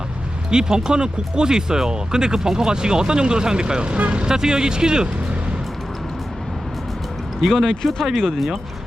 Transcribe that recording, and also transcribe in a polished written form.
이 벙커는 곳곳에 있어요. 근데 그 벙커가 지금 어떤 용도로 사용될까요? 자, 지금 여기 퀴즈. 이거는 Q 타입이거든요.